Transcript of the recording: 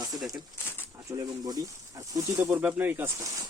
আছে দেখেন, আঁচল এবং বডি। আর কুচিতে পড়বে আপনার এই কাজটা।